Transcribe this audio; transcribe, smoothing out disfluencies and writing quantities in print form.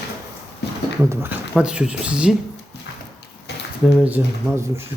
Hadi bakalım. Hadi çocuğum siz yiyin. Ne vereceğim? Mazlum çocuk.